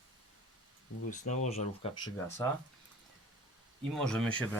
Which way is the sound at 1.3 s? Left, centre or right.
Centre.